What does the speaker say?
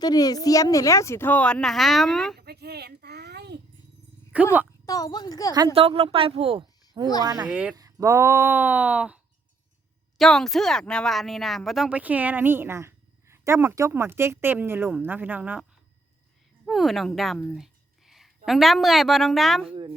ตัวนี้เสียมนี่แล้วสิถอนนะฮัม ไปแขนตาย คือบ่ ต่อเบิ่งเกิด คันตกลงไปผู้หัวน่ะ เฮ็ด บ่จองเสือกนะว่าอันนี้นะบ่ต้องไปแคนอันนี้นะจักหมักจกหมักเจ๊กเต็มอยู่หลุมเนาะพี่น้องเนาะโอ้น้องดำนี่น้องดำเมื่อยบ่น้องดำ มื้ออื่น